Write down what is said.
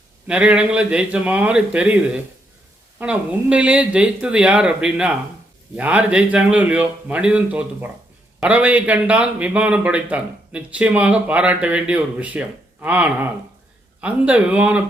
நிறைய இடங்களில் ஜெயித்த மாதிரி தெரியுது. ஆனால் உண்மையிலேயே ஜெயித்தது யார் அப்படின்னா, யார் ஜெயித்தாங்களோ இல்லையோ, மனிதன் தோற்று போகிறான். பறவையை கண்டான் விமானம் படைத்தான், நிச்சயமாக பாராட்ட வேண்டிய ஒரு விஷயம். ஆனால் அந்த விமான